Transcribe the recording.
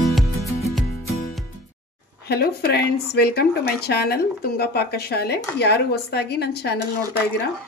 Hello friends, welcome to my channel Tunga Pakashale. ಯಾರು ಹೊಸದಾಗಿ ನನ್ನ ಚಾನಲ್ ನೋಡ್ತಾ ಇದ್ದೀರಾ,